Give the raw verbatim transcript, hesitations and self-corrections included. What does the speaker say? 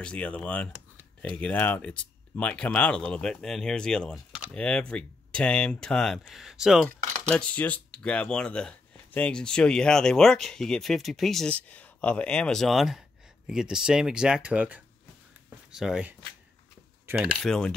Here's the other one. Take it out. It might come out a little bit. And here's the other one. Every damn time. So let's just grab one of the things and show you how they work. You get fifty pieces off of Amazon. You get the same exact hook. Sorry, trying to film and